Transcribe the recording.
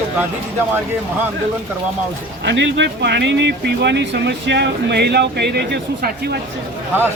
ગાંધીજીના માર્ગે મહા આંદોલન કરવામાં આવશે. અનિલભાઈ, પાણીની પીવાની સમસ્યા મહિલાઓ કહી રહી છે, શું સાચી વાત છે? હા.